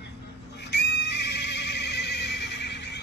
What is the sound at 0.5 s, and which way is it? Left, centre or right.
Neigh, left.